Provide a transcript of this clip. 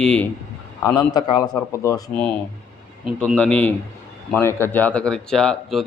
అనంత కాలసర్ప దోషము ఉంటుందని మన యొక్క జాతకరీత్యా.